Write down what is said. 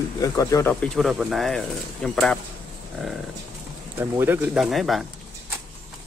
គាត់យកដល់2ឈុតប៉ុន្តែខ្ញុំប្រាប់តែមួយទៅគឺដឹងហើយបាទ។